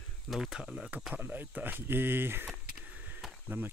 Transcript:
Lou thah la ka phah lai tah ahi e. Lam a.